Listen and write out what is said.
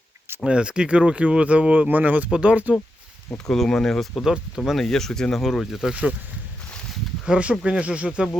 Скільки років у мене господарство, от коли у мене господарство, то в мене є щось і на городі. Так що, хорошо б, звісно, що це було.